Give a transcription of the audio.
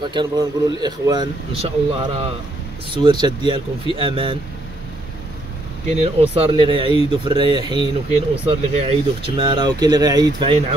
فكنبغيو نقولوا للاخوان ان شاء الله راه السويرتات ديالكم في أمان. كاينين الأسر اللي غيعيدوا في الرياحين، وكاين اسر اللي غيعيدوا في تماره، وكاين اللي غيعيد في عين.